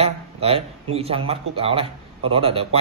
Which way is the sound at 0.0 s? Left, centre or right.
Centre.